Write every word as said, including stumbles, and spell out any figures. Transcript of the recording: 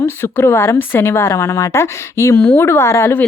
శుక్రవారం, శనివారం అనమాట. ఈ మూడు వారాలు.